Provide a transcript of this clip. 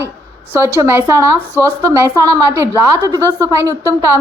સ્વચ્છ મહેસાણા, સ્વસ્થ મહેસાણા માટે રાત દિવસ સફાઈની ઉત્તમ કામ.